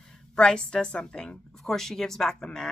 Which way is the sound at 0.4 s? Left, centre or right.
Left.